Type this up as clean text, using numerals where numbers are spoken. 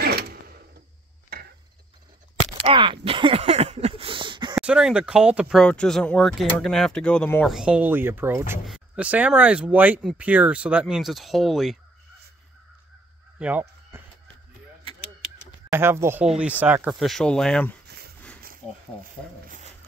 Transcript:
Ah! Considering the cult approach isn't working, we're going to have to go the more holy approach. The samurai is white and pure, so that means it's holy. Yep. I have the holy sacrificial lamb. Oh, ho, ho.